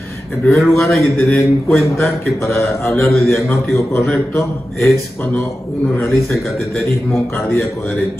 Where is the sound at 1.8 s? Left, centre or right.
Left.